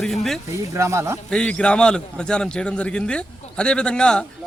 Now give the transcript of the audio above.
జరిగింది. 1000 గ్రామాలు ప్రచారం చేయడం జరిగింది. అదేవిధంగా.